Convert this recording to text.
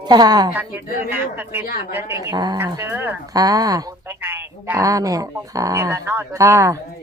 จ้า ท่านจะซื้อนะท่านเป็นจะได้ยิน ค่ะ เด้อ ค่ะ โอนไปให้ ค่ะแม่ค่ะ ค่ะ